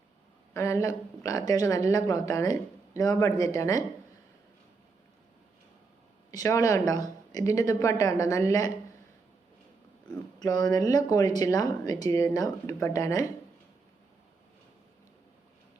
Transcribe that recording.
അത്യാവശ്യം നല്ല ക്ലോത്താണ്, law ബഡ്ജറ്റാണ്. Shawl കണ്ടോ, ഇതിന്റെ ദുപ്പട്ട കണ്ടോ, നല്ല ക്വാളിറ്റിയുള്ള മെറ്റീരിയൽ ദുപ്പട്ടാണ്.